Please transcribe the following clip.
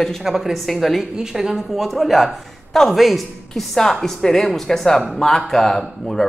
A gente acaba crescendo ali e enxergando com outro olhar. Talvez, quiçá, esperemos que essa maca,